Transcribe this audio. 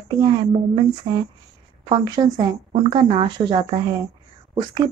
हैं, मूवमेंट्स हैं, फंक्शंस हैं, उनका नाश हो जाता है। उसके।